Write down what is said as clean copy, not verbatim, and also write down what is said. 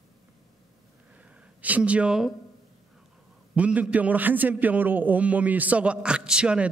심지어 문둥병으로 한센병으로 온몸이 썩어 악취가.